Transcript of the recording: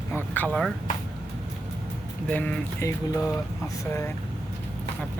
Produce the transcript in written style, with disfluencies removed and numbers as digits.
Colour. দেন এইগুলো আছে।